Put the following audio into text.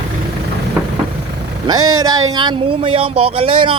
ไหนได้งานหมูไม่ยอมบอกกันเลยเนาะ